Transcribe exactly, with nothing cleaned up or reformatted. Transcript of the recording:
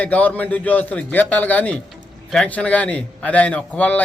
Government ఉద్యోగస్తుల జీతాలు కానీ, పెన్షన్ కానీ అది ఆయన ఒక్క వల్ల.